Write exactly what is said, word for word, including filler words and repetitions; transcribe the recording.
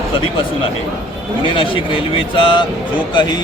कधीपासून आहे. पुणे नाशिक रेल्वेचा जो काही.